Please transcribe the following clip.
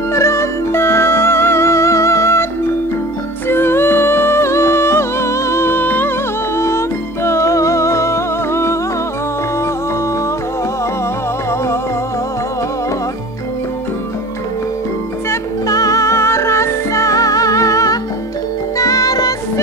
Runtut jumbo. Cipta rasa.